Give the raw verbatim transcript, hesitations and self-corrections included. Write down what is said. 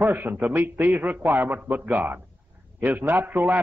Person to meet these requirements but God. His natural